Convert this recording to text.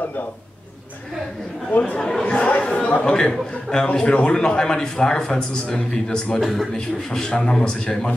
Darf. Und die zweite Frage. Okay, ich wiederhole noch einmal die Frage, falls es irgendwie das Leute nicht verstanden haben, was ich ja immer